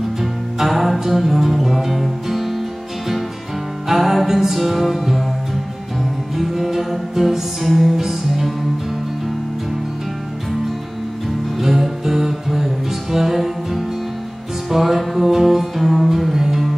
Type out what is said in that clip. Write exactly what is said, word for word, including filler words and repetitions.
I don't know why I've been so blind. Won't you let the singer sing? Let the players play. Sparkle from the ring.